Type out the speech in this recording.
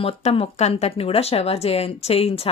మొత్తం మొక్క అంతటిని కూడా షవర్ చేయించాలి.